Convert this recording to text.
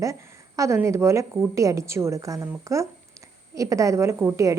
അതൊന്ന് ഇതുപോലെ കൂട്ടി അടിച്ചു കൊടുക്കാം നമുക്ക്. ഇപ്പോൾ ഇതുപോലെ കൂട്ടി.